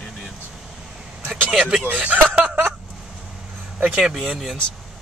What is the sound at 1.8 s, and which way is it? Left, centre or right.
Speech, right.